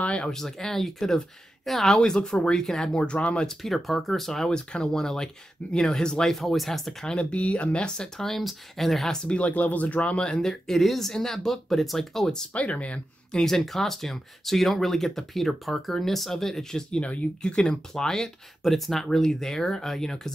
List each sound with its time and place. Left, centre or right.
0.0 s a sound: left
0.3 s speech: centre
3.4 s speech: centre
6.3 s speech: centre
7.1 s speech: left
8.2 s speech: centre
9.4 s speech: left; by 12.4 s centre
12.5 s speech: left
13.3 s speech: centre